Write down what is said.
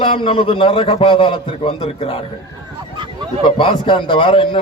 நமது நரக பாதாளத்திற்கு வந்திருக்கிறார்கள். இப்ப பாஸ்கா இந்த வாரம் என்ன